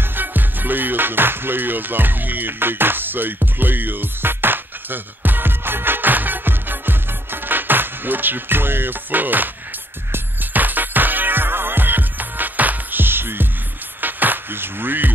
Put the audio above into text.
Players and players, I'm hearing niggas say players. What you playing for? Shit, it's real.